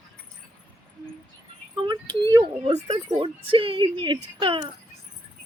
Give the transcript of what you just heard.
আমার কি অবস্থা করছে এই মেয়েটা।